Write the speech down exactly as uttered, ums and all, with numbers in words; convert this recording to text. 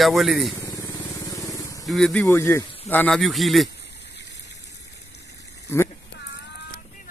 ပွဲလေးတွေလူတွေသိဖို့ရေးသာနာပြုခီးလေး။